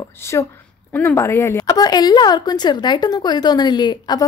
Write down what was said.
Show, ഒന്നും പറയാനില്ല. അപ്പോൾ എല്ലാവർക്കും ചെറുതായിട്ടൊന്നും കൊതി തോന്നണില്ലേ? അപ്പോൾ